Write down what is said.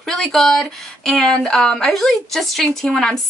Really good. And I usually just drink tea when I'm